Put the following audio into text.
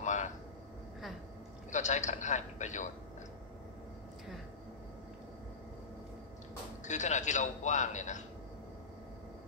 มา ค่ะ ก็ใช้ขันธ์ห้าเป็นประโยชน์ ค่ะ คือขณะที่เราว่างเนี่ยนะ